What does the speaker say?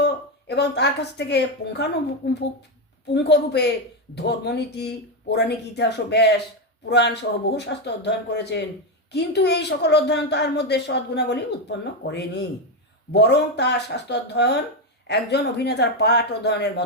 এবং তার কাছ থেকে পুঙ্খানুপুঙ্খরূপে ধর্মনীতি, পৌরাণিক ইতিহাস ও ব্যাস পুরাণ সহ বহু শাস্ত্র অধ্যয়ন করেছেন। কিন্তু এই সকল অধ্যয়ন তার মধ্যে সদ্গুণাবলী উৎপন্ন করেনি, বরং তার শাস্ত্র অধ্যয়ন একজন অভিনেতার পাঠ অধ্যয়নের মতো।